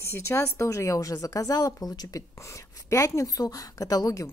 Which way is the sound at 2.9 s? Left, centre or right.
Left.